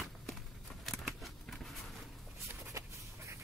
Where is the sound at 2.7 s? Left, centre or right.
Right.